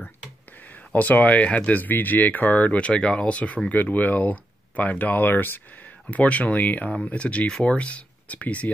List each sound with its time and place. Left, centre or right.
0.6 s speech: left
6.0 s speech: left